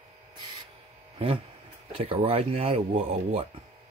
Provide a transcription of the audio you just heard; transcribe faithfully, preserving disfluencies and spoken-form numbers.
Huh? Take a ride in that or what? Or what?